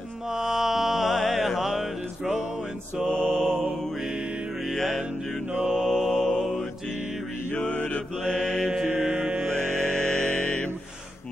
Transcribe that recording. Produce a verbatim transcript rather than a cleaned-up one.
My heart is growing so weary, and you know, dearie, you're to blame, to blame.